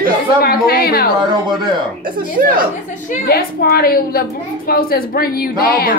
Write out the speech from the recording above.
It's a Something moving right over there. It's a ship. It's a ship. That's part of the folks that's bringing you down.